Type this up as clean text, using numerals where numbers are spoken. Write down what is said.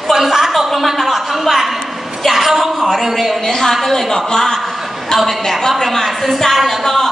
ฝนฟ้าตกลงมาตลอดทั้งวัน อยากเข้าห้องหอเร็วๆนะคะก็เลยบอกว่าเอาเป็นแบบว่าประมาณสั้นๆ แล้วก็